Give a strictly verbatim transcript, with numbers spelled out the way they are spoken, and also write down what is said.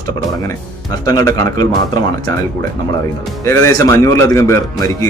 നഷ്ടപ്പെട്ടവർ, അങ്ങനെ നഷ്ടങ്ങളുടെ കണക്കുകൾ മാത്രമാണ് ചാനലിൽ കൂടെ നമ്മൾ അറിയുന്നത്. ഏകദേശം അഞ്ഞൂറിലധികം പേർ മരിക്കുക.